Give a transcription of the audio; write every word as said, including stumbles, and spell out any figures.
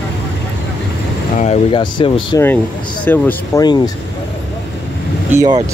All right, we got Silver Spring, Silver Springs E R.